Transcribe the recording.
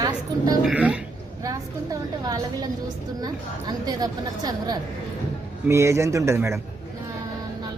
రాసుకుంటా ఉంటే వాళ్ళ వీళ్ళని చూస్తున్నా, అంతే తప్ప నాకు చదువు రాదు. మీ ఏజ్ ఎంత ఉంటుంది మేడం? నా.